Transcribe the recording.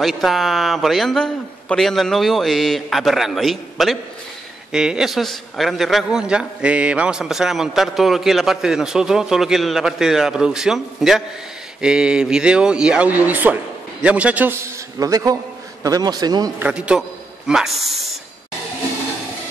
Ahí está, por ahí anda el novio aperrando ahí, ¿vale? Eso es a grandes rasgos, ya. Vamos a empezar a montar todo lo que es la parte de nosotros, todo lo que es la parte de la producción, ya. Video y audiovisual. Ya, muchachos, los dejo. Nos vemos en un ratito más.